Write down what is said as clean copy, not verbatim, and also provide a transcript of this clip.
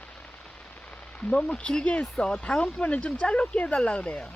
너무 길게 했어. 다음번에 좀 짧게 해달라 그래요.